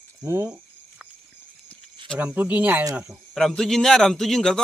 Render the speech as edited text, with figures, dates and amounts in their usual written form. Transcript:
હું રમતુજીને આવ્યો છું. રમતુજી ના, રમતુજી ઘર તો.